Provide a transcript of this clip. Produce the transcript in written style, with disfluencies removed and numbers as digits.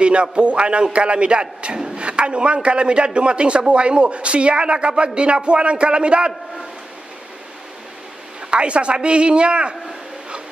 Dinapuan ng kalamidad. Anumang kalamidad dumating sa buhay mo, siya na kapag dinapuan ng kalamidad, ay sasabihin niya,